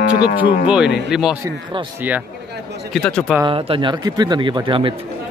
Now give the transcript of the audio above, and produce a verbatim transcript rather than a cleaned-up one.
Cukup jumbo ini, limosin cross ya. Kita coba tanya regi pinten iki, Pak Hamid?